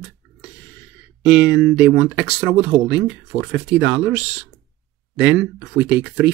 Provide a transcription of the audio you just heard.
And they want extra withholding for $50. Then if we take 3.